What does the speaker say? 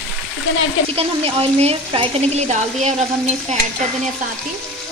Chicken हमने oil में fry करने के लिए डाल दिया है और अब हमने इसमें ऐड कर देने हैं साथ ही।